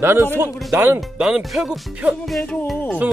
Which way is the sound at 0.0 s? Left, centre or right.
Right.